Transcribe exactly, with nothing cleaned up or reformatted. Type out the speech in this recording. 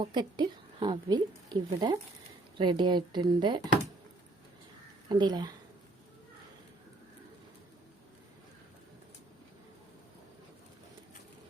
Pocket അവിൽ ഇവിടെ ready ആയിട്ടുണ്ട്. കണ്ടില്ലേ?